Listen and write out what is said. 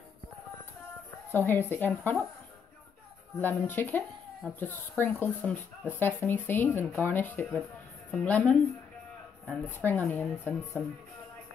So here's the end product, lemon chicken. I've just sprinkled some the sesame seeds and garnished it with some lemon and the spring onions and some